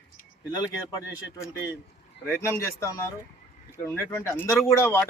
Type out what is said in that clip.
పిల్లలకి ఏర్పాటు చేసేటువంటి ప్రయత్నం చేస్తూ ఉన్నారు. ఇక్కడ ఉండేటువంటి అందరూ కూడా వాటర్.